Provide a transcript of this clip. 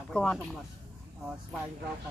គាត់ ស្វែងរក។